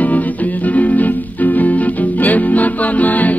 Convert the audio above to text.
Lef ma kwa mai.